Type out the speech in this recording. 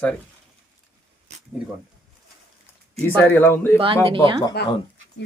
సరే, ఇదిగోండి, ఈ శారీ ఎలా ఉంది? బాందినియా? అవును.